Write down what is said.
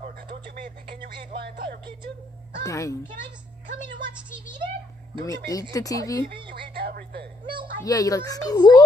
Don't you mean, can you eat my entire kitchen? Dang. Can I just come in and watch TV then? You mean eat the TV? You eat everything. No, I Yeah, you like.